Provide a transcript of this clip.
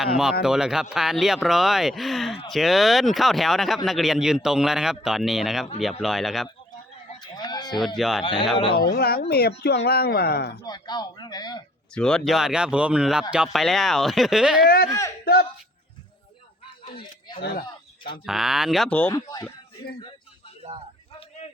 มอบตัวแล้วครับผ่านเรียบร้อย เชิญเข้าแถวนะครับ นักเรียนยืนตรงแล้วนะครับ ตอนนี้นะครับ เรียบร้อยแล้วครับ สุดยอดนะครับผม ของหลังเมียบช่วงล่างว่ะ สุดยอดครับผมรับจอบไปแล้ว เอ็ดตึ๊บ ผ่านครับผม